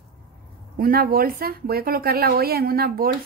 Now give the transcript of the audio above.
Una bolsa, voy a colocar la olla en una bolsa.